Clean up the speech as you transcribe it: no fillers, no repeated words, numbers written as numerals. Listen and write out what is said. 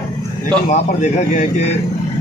लेकिन वहाँ पर देखा गया है कि।